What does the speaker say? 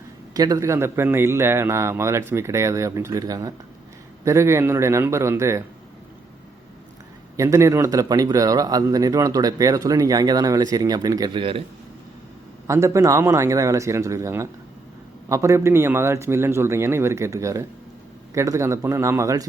கேட்டதுக்கு அந்த பெண் இல்லை, நான் மகாலட்சுமி கிடையாது அப்படின்னு சொல்லியிருக்காங்க. பிறகு என்னுடைய நண்பர் வந்து எந்த நிறுவனத்தில் பணிபுரிகிறாரோ அந்த நிறுவனத்தோட பேரை சொல்லி நீங்கள் அங்கே தானே வேலை செய்கிறீங்க அப்படின்னு கேட்டிருக்காரு. அந்த பெண் ஆமாம், நான் அங்கே தான் வேலை செய்கிறேன்னு சொல்லியிருக்காங்க. அப்புறம் எப்படி நீங்கள் மகாலட்சுமி இல்லைன்னு சொல்கிறீங்கன்னு இவர் கேட்டிருக்காரு. கேட்டதுக்கு அந்த பொண்ணு நான் மகாலட்சுமி.